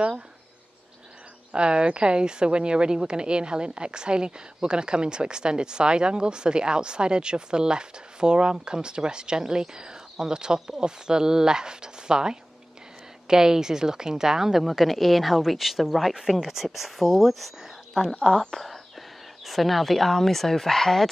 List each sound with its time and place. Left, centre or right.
1.5 s a woman's voice: right; by 21.1 s centre